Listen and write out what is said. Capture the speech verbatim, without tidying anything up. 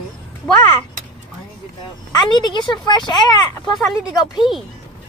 Why? I ain't getting out. I need to get some fresh air. Plus, I need to go pee.